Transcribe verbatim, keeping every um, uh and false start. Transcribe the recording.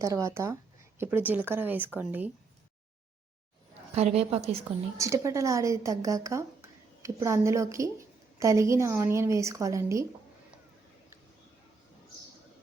తర్వాత ఇప్పుడు జీలకర్ర వేసుకోండి, కరివేపాకు వేసుకోండి. చిటపటలాడేది తగ్గాక ఇప్పుడు అందులోకి తరిగిన ఆనియన్ వేసుకోవాలండి.